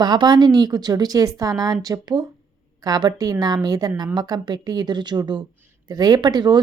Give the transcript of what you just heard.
బాబాని నీకు చెడు చేస్తానా అని చెప్పు. కాబట్టి నా మీద నమ్మకం పెట్టి ఎదురుచూడు. రేపటి రోజు.